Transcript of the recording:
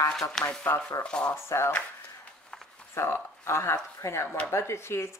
Of my buffer also. So I'll have to print out more budget sheets.